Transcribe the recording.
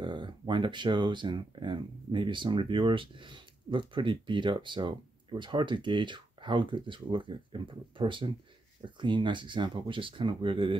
the wind-up shows and maybe some reviewers, looked pretty beat up. So it was hard to gauge how good this would look in person. A clean, nice example, which is kind of weird that they